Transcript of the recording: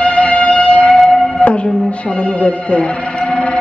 À genoux sur la nouvelle terre.